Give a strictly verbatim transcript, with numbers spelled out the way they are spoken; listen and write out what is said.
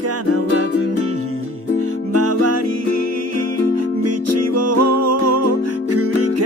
叶わずに回り道を繰り。